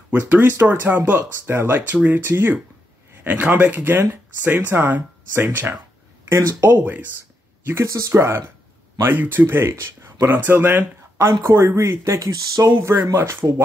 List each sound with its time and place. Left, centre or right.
0.1 s speech: right
7.6 s speech: right
12.7 s speech: right